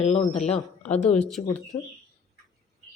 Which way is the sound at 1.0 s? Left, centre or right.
Centre.